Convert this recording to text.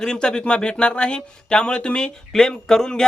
अग्रिमचा पीक विमा भेटणार नाही. त्यामुळे तुम्ही क्लेम करून घ्या.